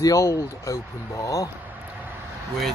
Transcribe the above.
The old open bar with